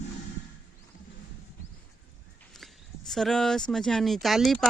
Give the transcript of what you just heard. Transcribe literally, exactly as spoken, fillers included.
સરસ મજાની તાલી.